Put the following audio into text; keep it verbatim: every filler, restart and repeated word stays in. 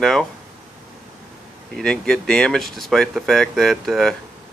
Now, he didn't get damaged despite the fact that uh,